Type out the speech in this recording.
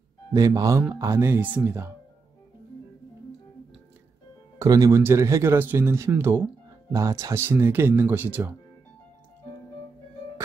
내 마음 안에 있습니다. 그러니 문제를 해결할 수 있는 힘도 나 자신에게 있는 것이죠.